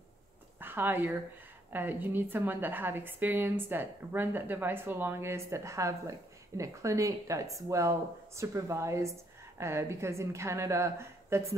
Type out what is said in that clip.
hire. You need someone that have experience, that run that device for longest, that have like in a clinic that's well supervised, because in Canada, that's